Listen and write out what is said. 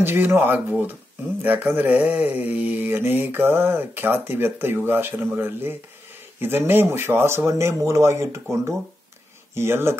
ಚಿರಂಜೀವಿನೂ ಆಗ್ಬೋದು. ಯಾಕಂದರೆ ಈ ಅನೇಕ ಖ್ಯಾತಿವ್ಯಕ್ತ ಯೋಗಾಶ್ರಮಗಳಲ್ಲಿ ಇದನ್ನೇ ಶ್ವಾಸವನ್ನೇ ಮೂಲವಾಗಿ ಇಟ್ಟುಕೊಂಡು ಈ ಎಲ್ಲ.